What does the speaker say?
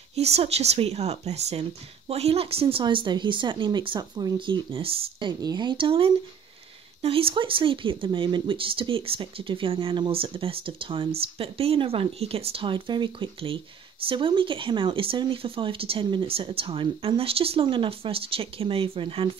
He's such a sweetheart, bless him. What he lacks in size though, he certainly makes up for in cuteness. Don't you, hey darling? Now he's quite sleepy at the moment, which is to be expected with young animals at the best of times, but being a runt, he gets tired very quickly. So when we get him out, it's only for 5 to 10 minutes at a time, and that's just long enough for us to check him over and hand